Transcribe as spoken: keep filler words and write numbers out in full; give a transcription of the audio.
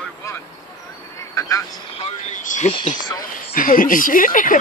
One. And that's holy socks. Holy shit.